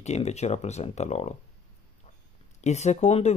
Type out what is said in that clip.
Che invece rappresenta l'oro. Il secondo